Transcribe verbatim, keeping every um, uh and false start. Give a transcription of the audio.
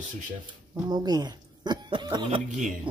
Sous chef. One more again. Going in again.